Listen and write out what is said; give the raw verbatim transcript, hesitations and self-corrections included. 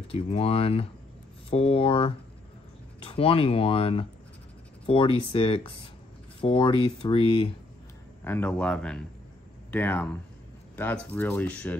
fifty-one, four, twenty-one, forty-six, forty-three, and eleven. Damn, that's really shitty.